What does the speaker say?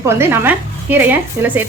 இப்போ வந்து நம்ம கீரையை இதில் சேர்த்து.